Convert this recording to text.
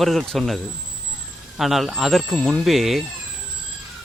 அவர்கள் சொன்னது. ஆனால் அதற்கு முன்பே.